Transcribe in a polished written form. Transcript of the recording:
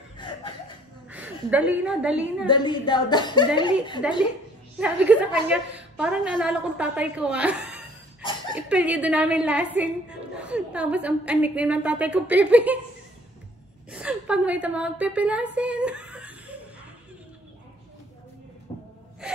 Dali na, dali na. Dali daw, dali. Dali, dali. Sabi ko sa kanya, parang naalala kong tatay ko ah. Ipelyido namin Lasin. Tapos ang nickname ng tatay ko, Pepe. Pag may tumawag, Pepe Lasin.